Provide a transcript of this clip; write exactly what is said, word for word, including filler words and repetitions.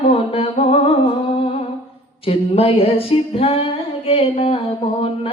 ನಮೋ ಚಿನ್ಮಯ ಸಿದ್ಧಗೆ ನಮೋ.